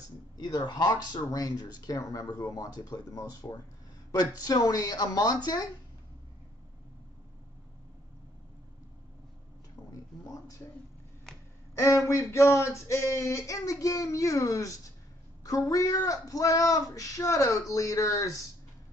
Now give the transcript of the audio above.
Either Hawks or Rangers. Can't remember who Amonte played the most for. But Tony Amonte. Tony Amonte. And we've got a in the game used career playoff shutout leaders,